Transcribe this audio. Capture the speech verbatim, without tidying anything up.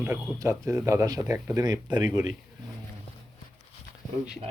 খুব চাচ্ছে যে দাদার সাথে একটা দিন ইফতারি করি।